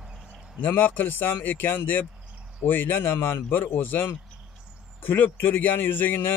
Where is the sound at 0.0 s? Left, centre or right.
Centre.